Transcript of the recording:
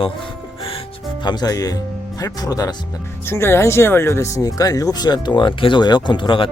밤사이에 8% 달았습니다. 충전이 1시에 완료됐으니까 7시간 동안 계속 에어컨 돌아갔.